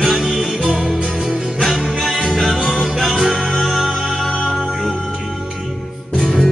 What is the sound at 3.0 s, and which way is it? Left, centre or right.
Music, right.